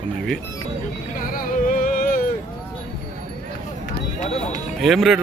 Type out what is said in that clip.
ఇవి ఏం రేటు?